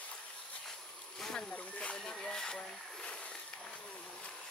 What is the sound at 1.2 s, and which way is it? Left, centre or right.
Speech, centre.